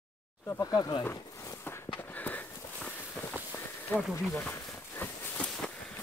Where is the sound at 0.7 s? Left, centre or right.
Left.